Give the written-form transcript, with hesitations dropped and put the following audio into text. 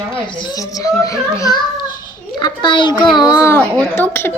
They said you can eat me. 아빠, 이거 어떻게